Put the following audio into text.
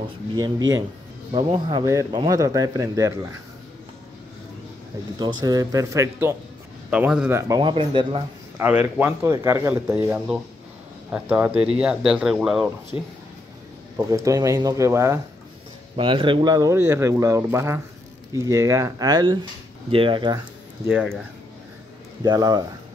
Bien, bien. Vamos a ver, vamos a tratar de prenderla. Aquí todo se ve perfecto. Vamos a prenderla a ver cuánto de carga le está llegando a esta batería del regulador, ¿sí? Porque esto me imagino que va al regulador y el regulador baja y llega acá. Ya la